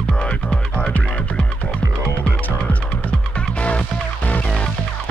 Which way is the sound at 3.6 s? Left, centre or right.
Left.